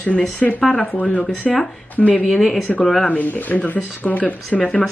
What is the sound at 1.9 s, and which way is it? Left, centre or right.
Speech, left.